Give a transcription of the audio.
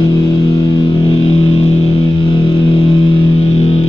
(no speech)